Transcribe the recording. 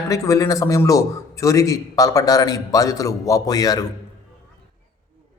ఫ్యాక్టరీకి వెళ్లిన సమయంలో చోరీకి పాల్పడ్డారని బాధితులు వాపోయారు.